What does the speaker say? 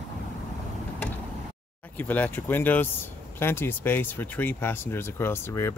Back you've electric windows, plenty of space for three passengers across the rear.